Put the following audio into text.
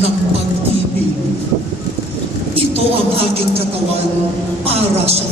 Ng pag-ibig. Ito ang aking katawan para sa